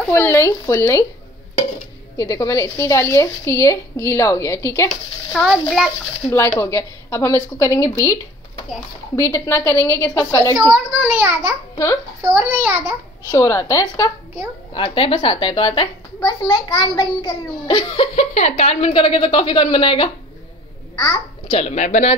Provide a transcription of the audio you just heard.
Full नहीं, full नहीं। ये देखो मैंने इतनी डाली है कि ये गीला हो गया है, ठीक है, और ब्लैक ब्लैक हो गया। अब हम इसको करेंगे बीट। बीट इतना करेंगे कि इसका कलर शोर तो नहीं आता। हाँ, शोर नहीं आता। शोर आता है इसका। क्यों आता है? बस आता है तो आता है। बस मैं कान बंद कर लूंगा। कान बंद करोगे तो कॉफी कौन बनाएगा? आप। चलो मैं बना।